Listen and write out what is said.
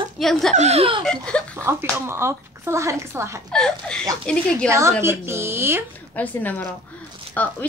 Yang tadi. Maaf ya, maaf. Kesalahan, kesalahan. Ya. Ini kayak gila. Hello Kitty. Oh, Cinnamoroll.